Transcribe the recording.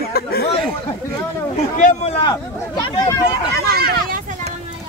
Busquémosla.